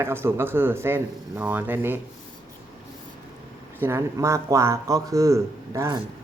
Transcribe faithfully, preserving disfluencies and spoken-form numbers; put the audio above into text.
กับศูนย์ก็คือเส้นนอนเส้นนี้ เพราะฉะนั้นมากกว่าก็คือด้าน